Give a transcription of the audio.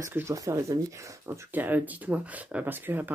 Ce que je dois faire, les amis. En tout cas, dites-moi, parce que.